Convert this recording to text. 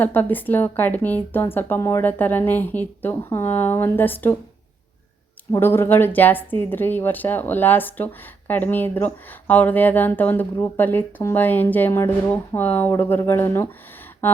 ಸ್ವಲ್ಪ ಬಿಸಿಲು ಕಡಿಮೆ ಇತ್ತು, ಒಂದು ಸ್ವಲ್ಪ ಮೋಡ ಥರನೇ ಇತ್ತು. ಒಂದಷ್ಟು ಹುಡುಗರುಗಳು ಜಾಸ್ತಿ ಇದ್ದರು ಈ ವರ್ಷ, ಲಾಸ್ಟು ಕಡಿಮೆ ಇದ್ದರು. ಅವ್ರದ್ದೇ ಆದಂಥ ಒಂದು ಗ್ರೂಪಲ್ಲಿ ತುಂಬ ಎಂಜಾಯ್ ಮಾಡಿದ್ರು ಹುಡುಗರುಗಳನ್ನು.